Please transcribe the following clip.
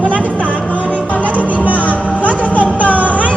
พละศึกษาในนครราชสีมาก็จะส่งต่อให้